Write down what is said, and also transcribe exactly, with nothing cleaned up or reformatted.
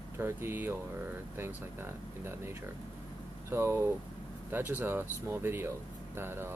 Turkey or things like that in that nature. So that's just a small video that uh,